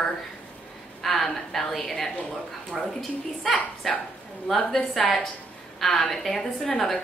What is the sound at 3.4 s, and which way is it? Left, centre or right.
A woman's voice, centre.